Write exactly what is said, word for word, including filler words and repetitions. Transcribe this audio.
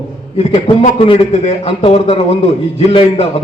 ಇದಕ್ಕೆ ಕುಮ್ಮಕ್ಕು ನೀಡುತ್ತಿದೆ ಅಂತವರದರ ಒಂದು ಈ ಜಿಲ್ಲೆಯಿಂದ.